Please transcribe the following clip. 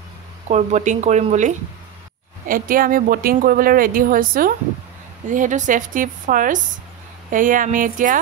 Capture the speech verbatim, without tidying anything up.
Boating কৰিম বুলি। এতিয়া আমি boating কৰিবলৈ ৰেডি হৈছোঁ, যিহেতু ছেফটি ফাৰ্ষ্ট। সেয়ে আমি এতিয়া।